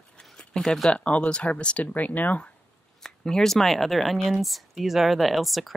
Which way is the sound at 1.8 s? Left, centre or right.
Left.